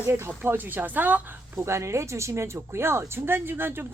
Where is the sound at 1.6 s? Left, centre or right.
Right.